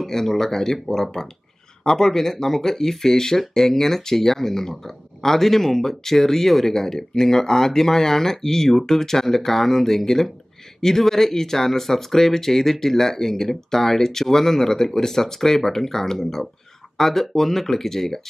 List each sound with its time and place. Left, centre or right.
0.0 s speech: centre